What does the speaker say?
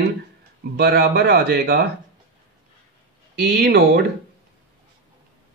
बराबर आ जाएगा ई नोड।